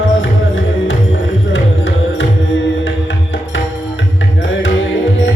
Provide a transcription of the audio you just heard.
घडे.